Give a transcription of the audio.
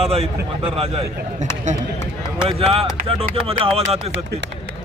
दादा इथे मतदार राजा आहे, त्यामुळे ज्याच्या डोक्यामध्ये हवा जाते सत्तेची.